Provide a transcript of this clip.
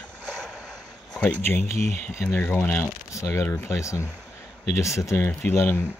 Quite janky, and they're going out, so I got to replace them. They just sit there. If you let them